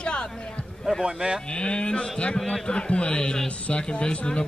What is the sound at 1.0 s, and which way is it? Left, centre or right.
Speech, centre.